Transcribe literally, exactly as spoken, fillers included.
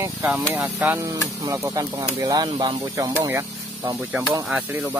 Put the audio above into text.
Kami akan melakukan pengambilan bambu combong ya. Bambu combong asli lubang.